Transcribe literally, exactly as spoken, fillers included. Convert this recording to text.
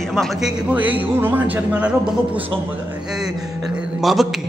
Ma, ma che, che poi uno mangia, rimane una roba un po' stomaco. Eh, eh, Ma perché?